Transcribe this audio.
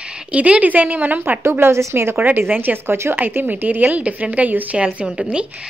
ఇదే డిజైన్ని మనం పట్టు బ్లౌజెస్ మీద కూడా డిజైన్ చేసుకోవచ్చు. అయితే మెటీరియల్ డిఫరెంట్గా యూస్ చేయాల్సి ఉంటుంది.